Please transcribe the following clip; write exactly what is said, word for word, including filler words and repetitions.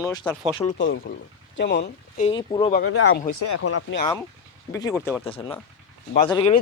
মানুষ তার ফসল উৎপাদন করলো, যেমন এই পুরো বাগানে আম হয়েছে, এখন আপনি আম বিক্রি করতে পারতেছেন না, বাজারে গেলেই।